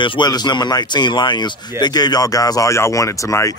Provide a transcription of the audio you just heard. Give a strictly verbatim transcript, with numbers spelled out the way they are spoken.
As well as number nineteen Lions. Yes. They gave y'all guys all y'all wanted tonight.